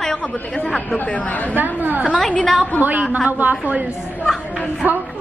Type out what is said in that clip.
Kayo kabuti kasi hotdog kayo ngayon. Tama. Sa mga hindi nakapunta, Hoy, mga waffles.